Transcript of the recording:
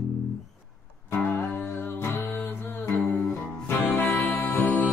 I was a